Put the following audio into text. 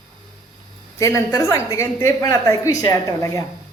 ते नंतर सांगते, कारण ते पण आता एक विषय आठवला घ्या.